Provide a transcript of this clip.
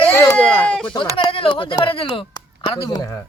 হতে পারে দিল, হতে পারে দিল, আর দিব। হ্যাঁ।